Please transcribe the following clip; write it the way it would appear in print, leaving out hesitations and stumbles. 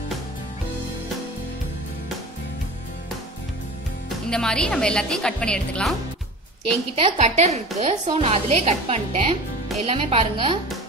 இந்த மாதிரி நம்ம எல்லாத்தையும் கட் பண்ணி எடுத்துக்கலாம். என்கிட்ட கட்டர் இருக்கு, ஸோ நான் அதிலே கட் பண்ணிட்டேன். எல்லாமே பாருங்க.